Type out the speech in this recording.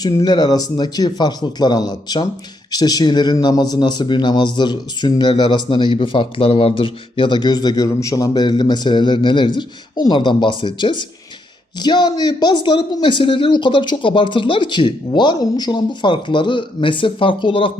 Sünniler arasındaki farklılıkları anlatacağım. İşte Şiilerin namazı nasıl bir namazdır, Sünnilerle arasında ne gibi farklar vardır ya da gözle görülmüş olan belirli meseleler nelerdir? Onlardan bahsedeceğiz. Yani bazıları bu meseleleri o kadar çok abartırlar ki var olmuş olan bu farkları mezhep farkı olarak